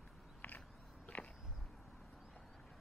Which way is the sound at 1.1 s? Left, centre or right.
Left.